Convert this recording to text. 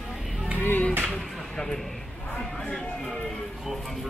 調べる。